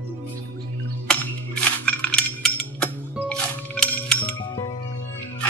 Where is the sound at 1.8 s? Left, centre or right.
Centre.